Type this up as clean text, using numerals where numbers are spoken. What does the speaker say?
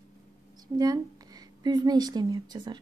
Şimdi büzme işlemi yapacağız arkadaşlar.